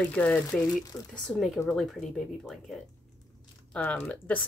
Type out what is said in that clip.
Good baby. This would make a really pretty baby blanket. This